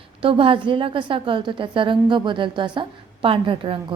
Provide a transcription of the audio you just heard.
तो भाजलेला कसा कळतो? त्याचा रंग बदलतो, असा पांढरट रंग.